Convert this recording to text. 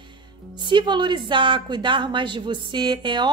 Se valorizar, cuidar mais de você é